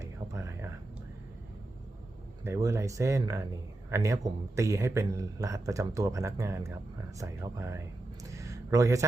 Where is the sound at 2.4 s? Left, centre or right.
Centre.